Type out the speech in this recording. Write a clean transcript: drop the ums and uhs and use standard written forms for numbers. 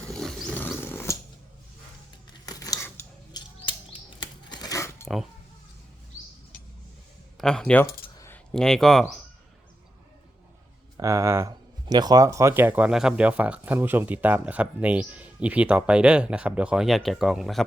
เอาเดี๋ยว ยังไงก็ เดี๋ยวขอแกะก่อนนะครับ เดี๋ยวฝากท่านผู้ชมติดตามนะครับใน EP ต่อไปเด้อนะครับ เดี๋ยวขออนุญาตแกะกล่องนะครับ